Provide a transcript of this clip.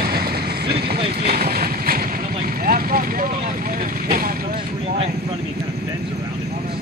Sitting in my vehicle, and I'm like, Yeah, I've gone down that and then hits the tree right in front of me, kind of bends around it.